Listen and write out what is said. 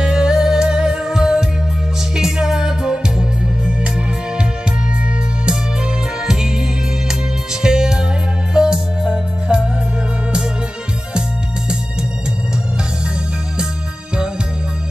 세월이 지나고 보니 이제 알 것 같아요.